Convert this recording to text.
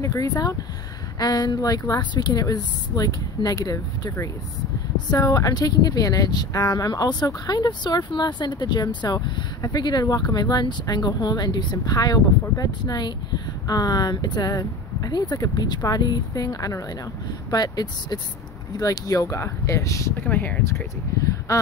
Degrees out, and like last weekend it was like negative degrees. So I'm taking advantage. I'm also kind of sore from last night at the gym, so I figured I'd walk on my lunch and go home and do some PiYo before bed tonight. I think it's like a beach body thing. I don't really know, but it's like yoga-ish. Look at my hair, it's crazy.